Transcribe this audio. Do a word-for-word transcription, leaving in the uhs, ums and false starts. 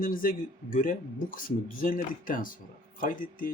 Kendinize göre bu kısmı düzenledikten sonra kaydet.